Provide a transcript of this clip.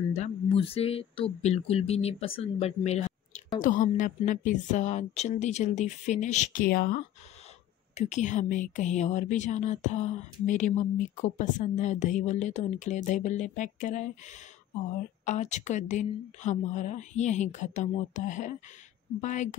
है, मुझे तो बिल्कुल भी नहीं पसंद, बट मेरा तो हमने अपना पिज़्ज़ा जल्दी जल्दी फिनिश किया क्योंकि हमें कहीं और भी जाना था। मेरी मम्मी को पसंद है दही बल्ले, तो उनके लिए दही बल्ले पैक कराए। और आज का दिन हमारा यहीं ख़त्म होता है। बाय।